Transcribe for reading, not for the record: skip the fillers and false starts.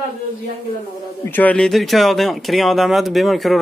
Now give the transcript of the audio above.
O'zi yangilanaveradi. 3 oylikda 3 oy oldin kirgan odamlarni bemalol ko'raveradi.